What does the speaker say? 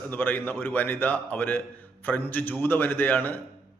എന്ന് പറയുന്ന ഒരു വനിത, അവർ ഫ്രഞ്ച് ജൂത വനിതയാണ്.